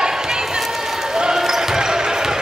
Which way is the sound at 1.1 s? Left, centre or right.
Right.